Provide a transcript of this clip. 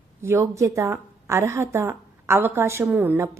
యోగ్యత, అర్హత, అవకాశము ఉన్నప్పుడు.